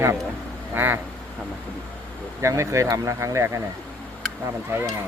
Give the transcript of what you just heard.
ครับ มา ทำมา ยังไม่เคยทำนะครั้งแรกนะเนี่ย ว่ามันใช้ยังไง